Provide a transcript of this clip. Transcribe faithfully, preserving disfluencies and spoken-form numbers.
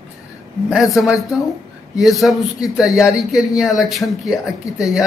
मैं समझता हूँ ये सब उसकी तैयारी के लिए, इलेक्शन की, की तैयारी।